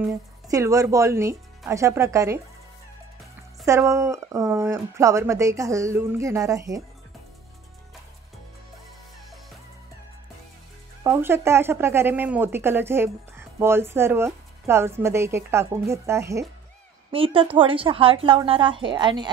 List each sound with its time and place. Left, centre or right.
0.1 s speech: centre
3.6 s speech: centre
11.1 s speech: centre
17.1 s a woman's voice: right